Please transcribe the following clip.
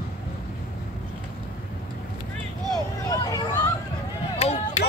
Oh.